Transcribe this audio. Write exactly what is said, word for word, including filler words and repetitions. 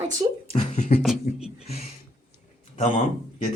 Açayım. Tamam. Yeter.